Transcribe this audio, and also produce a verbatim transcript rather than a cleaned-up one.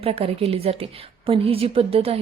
प्रकारे केली जाते. पण ही जी पद्धत आहे.